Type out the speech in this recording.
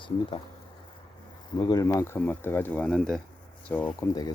있습니다. 먹을 만큼만 떠가지고 가는데 조금 되겠습니다.